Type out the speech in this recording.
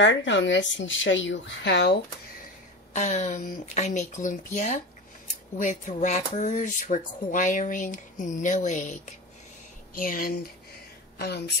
Started on this and show you how I make lumpia with wrappers requiring no egg. And so